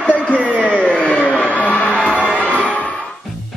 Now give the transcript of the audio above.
Thank you。